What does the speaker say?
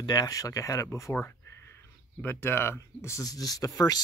Dash like I had it before. But this is just the first